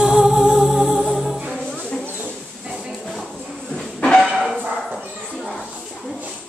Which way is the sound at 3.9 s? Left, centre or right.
Centre.